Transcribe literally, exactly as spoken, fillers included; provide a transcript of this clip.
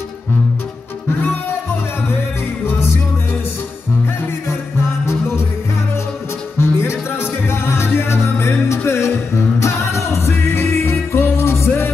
Luego de averiguaciones, en libertad lo dejaron, mientras que calladamente a los cinco se